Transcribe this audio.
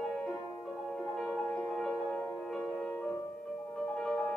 (no speech)